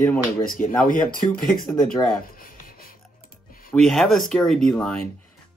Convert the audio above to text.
Didn't want to risk it. Now we have 2 picks in the draft. We have a scary D-line.